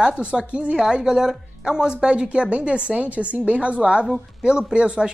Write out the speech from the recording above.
Só R$ 15, galera. É um mousepad que é bem decente, assim, bem razoável pelo preço. Acho